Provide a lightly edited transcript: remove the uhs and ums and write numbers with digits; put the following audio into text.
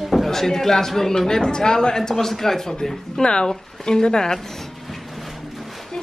Nou, Sinterklaas wilde nog net iets halen en toen was de Kruidvat dicht. Nou, inderdaad.